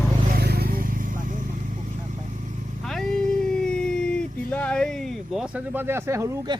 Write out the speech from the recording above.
লাগে, মানুহ সুবিধা পায়। এই টিলা, এই গছ এজোপা যে আছে সৰুকে।